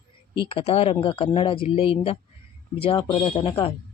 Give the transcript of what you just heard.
ಈ ಕಥಾರಂಗ ಕನ್ನಡ ಜಿಲ್ಲೆಯಿಂದ ಬಿಜಾಪುರದ ತನಕ.